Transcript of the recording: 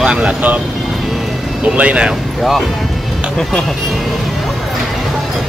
Của anh là thơm. Cùng ly nào. Vô.